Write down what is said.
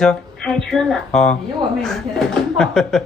开车了。啊。哎呦，我妹妹现在真棒。